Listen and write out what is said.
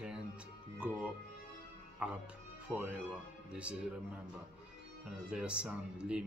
Can't go up forever. This is, remember, their son.